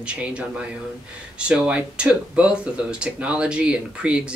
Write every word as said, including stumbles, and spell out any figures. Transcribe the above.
Change on my own. So I took both of those, technology and pre-existing.